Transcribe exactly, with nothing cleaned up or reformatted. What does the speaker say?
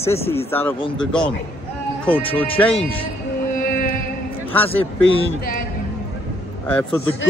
Cities that have undergone cultural change. Has it been uh, for the good?